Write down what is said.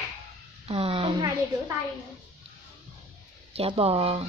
Chả bò.